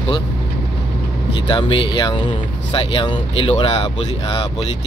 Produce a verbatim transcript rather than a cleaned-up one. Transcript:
Apa? Kita ambil yang side yang elok lah, posi- uh, positif.